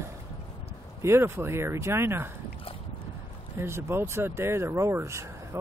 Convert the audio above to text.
Beautiful here, Regina. There's the boats out there, the rowers.